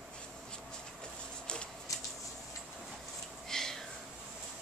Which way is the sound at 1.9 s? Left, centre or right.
Left.